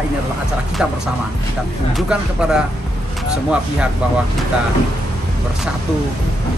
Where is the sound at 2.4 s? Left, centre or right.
Centre.